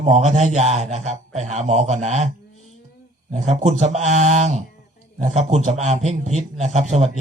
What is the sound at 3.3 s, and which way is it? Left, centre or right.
A man's voice, right.